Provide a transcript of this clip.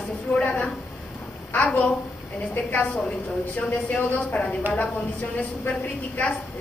Fluorada. Hago, en este caso, la introducción de CO2 para llevarlo a condiciones supercríticas.